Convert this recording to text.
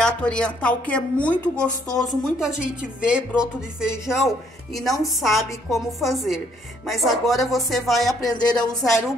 Prato oriental que é muito gostoso, muita gente vê broto de feijão e não sabe como fazer. Mas agora você vai aprender a usar o